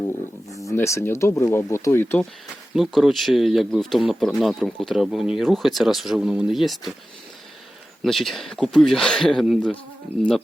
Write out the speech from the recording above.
Внесення добрив, або то і то. Ну, коротше, якби в тому напрямку треба мені рухатися, раз вже воно є, то, значить, купив я на.